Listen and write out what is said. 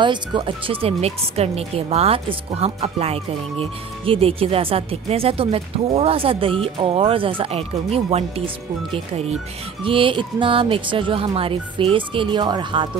और इसको अच्छे से मिक्स करने के बाद इसको हम अप्लाई करेंगे। ये देखिए ज़रा सा थिकनेस है तो मैं थोड़ा सा दही और ज़रा सा ऐड करूँगी 1 टीस्पून के करीब। ये इतना मिक्सचर जो हमारे फेस के लिए और हाथों।